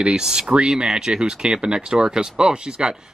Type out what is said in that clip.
They scream at you who's camping next door because, oh, she's got